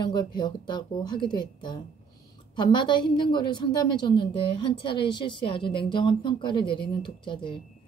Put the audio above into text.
걸 배웠다고 하기도 했다. 밤마다 힘든 거를 상담해줬는데 한 차례의 실수에 아주 냉정한 평가를 내리는 독자들.